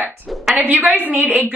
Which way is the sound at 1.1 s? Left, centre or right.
Right.